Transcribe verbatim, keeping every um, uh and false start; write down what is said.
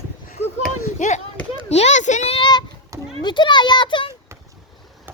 Kuku oynayacağız. Ya, ya senin ya bütün hayatın.